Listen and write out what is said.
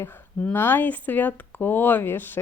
Найсвятковіших.